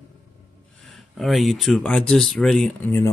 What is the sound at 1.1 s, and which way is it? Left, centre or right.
Speech, centre.